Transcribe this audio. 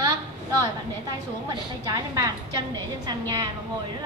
Rồi bạn để tay xuống và để tay trái lên bàn, chân để trên sàn nhà và ngồi rất.